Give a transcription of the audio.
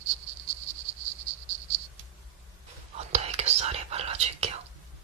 언더 애교살에 발라줄게요.